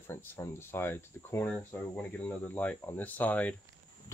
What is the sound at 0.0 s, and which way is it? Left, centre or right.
Speech, centre.